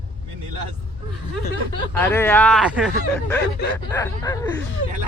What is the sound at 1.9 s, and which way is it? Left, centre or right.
Speech, centre.